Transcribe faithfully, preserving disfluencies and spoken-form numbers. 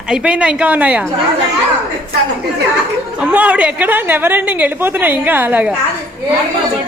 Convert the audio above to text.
అయిపోయిందా? ఇంకా ఉన్నాయా? అమ్మో, ఆవిడ ఎక్కడ నెవర్ ఎండింగ్ వెళ్ళిపోతున్నాయి ఇంకా అలాగా.